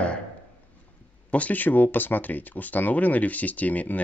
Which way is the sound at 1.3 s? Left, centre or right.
Left.